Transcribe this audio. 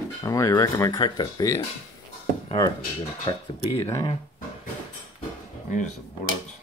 And what do you reckon we crack that beer? I reckon we're going to crack the beer, don't you? Here's the bullet.